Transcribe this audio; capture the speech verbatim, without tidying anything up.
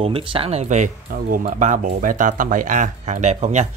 Bộ mic sáng nay về nó gồm ba bộ Beta tám bảy A, hàng đẹp không nha.